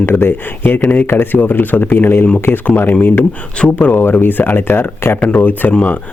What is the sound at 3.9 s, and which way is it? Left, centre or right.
A man's voice, left.